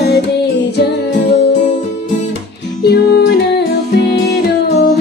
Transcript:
दे जाओ, यूं न फेरो।